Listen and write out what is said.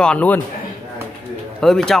Tròn luôn. Hơi bị trong.